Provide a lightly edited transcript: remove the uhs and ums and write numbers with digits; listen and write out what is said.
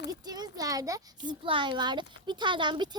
Gittiğimiz yerde zipline vardı. Bir telden bir